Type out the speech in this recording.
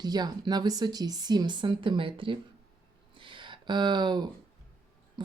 Я на висоті 7 см.